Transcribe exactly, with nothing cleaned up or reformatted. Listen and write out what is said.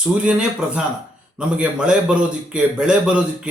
ಸೂರ್ಯನೇ ಪ್ರಧಾನ. ನಮಗೆ ಮಳೆ ಬರೋದಿಕ್ಕೆ, ಬೆಳೆ ಬರೋದಿಕ್ಕೆ.